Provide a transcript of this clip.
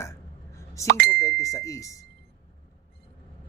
5:26.